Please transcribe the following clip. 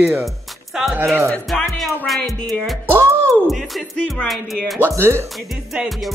So this is Darnell reindeer. Ooh! This is Z reindeer. What the? And this is Xavier.